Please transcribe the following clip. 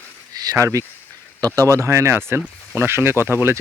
সার্বিক তত্ত্বাবধানে আছেন, ওনার সঙ্গে কথা বলে।